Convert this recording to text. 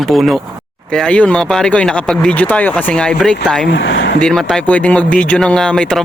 Puno. Kaya yun mga pare ko, nakapag-video tayo kasi nga ay break time. Hindi naman tayo pwedeng mag-video ng may trabaho.